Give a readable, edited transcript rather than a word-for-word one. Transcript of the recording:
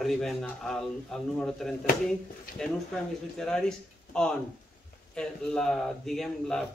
Arriben al número 35 en uns premis literaris on diguem, la